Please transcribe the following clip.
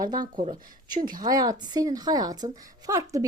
Koru. Çünkü senin hayatın farklı bir